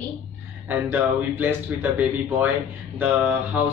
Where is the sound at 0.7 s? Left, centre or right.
Centre.